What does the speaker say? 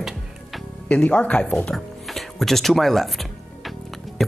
In the archive folder, which is to my left. If